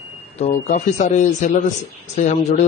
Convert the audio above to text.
तो काफ़ी सारे सेलर्स से हम जुड़े।